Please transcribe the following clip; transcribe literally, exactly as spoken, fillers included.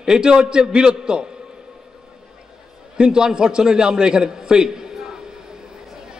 এটা হচ্ছে বীরত্ব। কিন্তু আনফর্চুনেটলি আমরা এখানে ফেল।